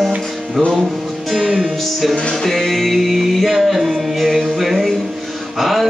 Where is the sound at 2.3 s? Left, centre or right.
Centre.